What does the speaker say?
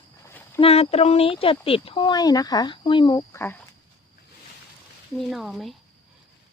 นาตรงนี้จะติดห้วยนะคะ ห้วยมุกค่ะ มีหน่อไหม